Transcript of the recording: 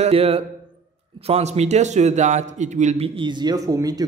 the transmitter so that it will be easier for me to